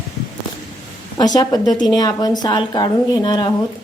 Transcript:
अशा पद्धतीने आपण साल काढून घेणार आहोत.